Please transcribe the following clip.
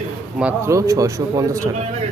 মাত্র 650 টাকা।